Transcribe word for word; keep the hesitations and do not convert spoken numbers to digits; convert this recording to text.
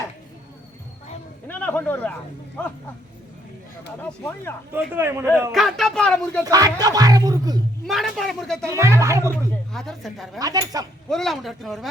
என்னென்ன கொண்டு வருவ? அட போய்யா. தொட்டு வாய் முன்னாடி. கட்டப்பாறை முறுக்கு. கட்டப்பாறை முறுக்கு. மணப்பாறை முறுக்கு தருவேன். மணப்பாறை முறுக்கு. ஆதர்சம் தருவேன். அதர்சம். பொருளா ஒன்று எடுத்துன்னு வருவேன்.